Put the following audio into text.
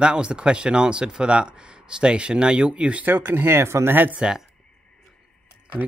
That was the question answered for that station. Now you still can hear from the headset. Let me